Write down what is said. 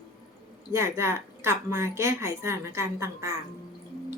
อยากจะกลับมาแก้ไขสถานการณ์ต่างๆ